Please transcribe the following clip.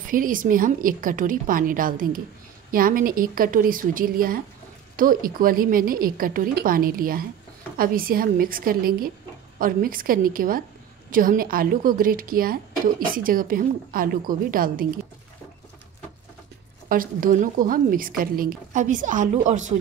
फिर इसमें हम 1 कटोरी पानी डाल देंगे। यहाँ मैंने 1 कटोरी सूजी लिया है तो इक्वल ही मैंने 1 कटोरी पानी लिया है। अब इसे हम मिक्स कर लेंगे और मिक्स करने के बाद जो हमने आलू को ग्रेट किया है तो इसी जगह पे हम आलू को भी डाल देंगे और दोनों को हम मिक्स कर लेंगे। अब इस आलू और सूजी।